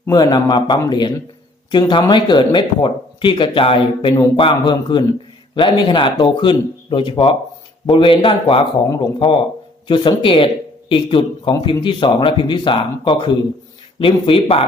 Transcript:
เมื่อนำมาปั๊มเหรียญจึงทำให้เกิดเม็ดผดที่กระจายเป็นวงกว้างเพิ่มขึ้น และมีขนาดโตขึ้น โดยเฉพาะบริเวณด้านขวาของหลวงพ่อ จุดสังเกตอีกจุดของพิมพ์ที่2และพิมพ์ที่3ก็คือ ริมฝีปาก